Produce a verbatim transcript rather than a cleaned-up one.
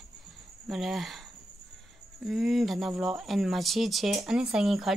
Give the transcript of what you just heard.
말해. 음, 단나 vlog and 마치 제 아니 상이.